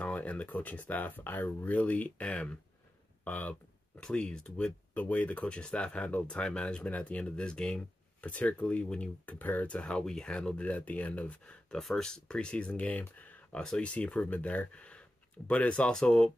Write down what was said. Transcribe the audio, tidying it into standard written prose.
Talent and the coaching staff. I really am pleased with the way the coaching staff handled time management at the end of this game, particularly when you compare it to how we handled it at the end of the first preseason game. So you see improvement there. But it's also